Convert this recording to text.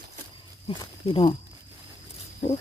นี่พี่น้อง โอ้